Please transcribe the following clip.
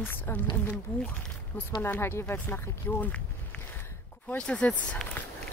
In dem Buch muss man dann halt jeweils nach Region. Bevor ich das jetzt